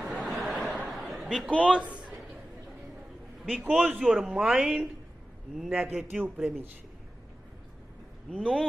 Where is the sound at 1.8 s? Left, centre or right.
Right.